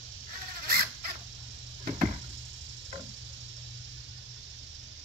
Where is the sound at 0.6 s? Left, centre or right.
Right.